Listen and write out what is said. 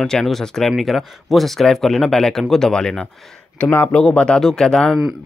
Channel को subscribe नहीं करा वो सब्सक्राइब कर लेना, बेल आइकन को दबा लेना। तो मैं आप लोगों को बता दूं,